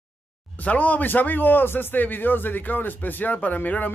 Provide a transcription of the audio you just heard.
Saludos mis amigos, este video es dedicado en especial para mi gran amigo.